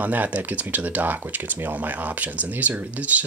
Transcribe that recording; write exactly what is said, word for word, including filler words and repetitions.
On that, that gets me to the dock, which gets me all my options. And these are, it's just